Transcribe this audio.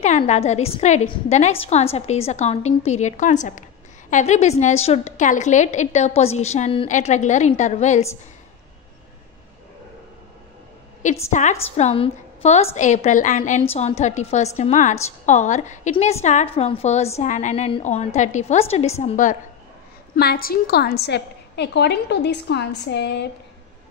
And the other is credit. The next concept is accounting period concept. Every business should calculate its position at regular intervals. It starts from 1st April and ends on 31st March, or it may start from 1st Jan and end on 31st December. Matching concept. According to this concept,